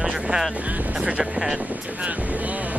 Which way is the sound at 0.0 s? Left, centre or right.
Centre.